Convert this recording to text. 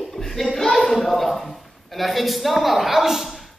Ik krijg hem wel, dacht hij. En hij ging snel naar huis.